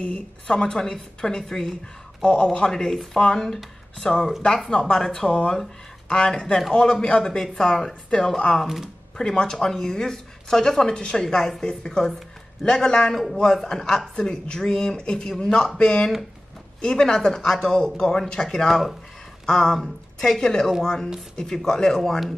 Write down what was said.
Summer 2023 or our holidays fund. So that's not bad at all. And then all of my other bits are still pretty much unused. So I just wanted to show you guys this because Legoland was an absolute dream. If you've not been, even as an adult, go and check it out. Take your little ones if you've got little ones.